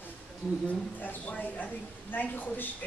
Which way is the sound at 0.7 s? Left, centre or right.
Left.